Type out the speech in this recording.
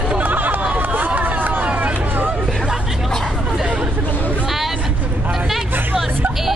The next one is.